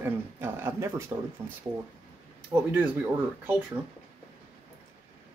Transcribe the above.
And I've never started from spore. What we do is we order a culture.